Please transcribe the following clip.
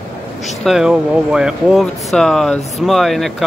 Šta je ovo? Ovo je ovca, zmaj neka.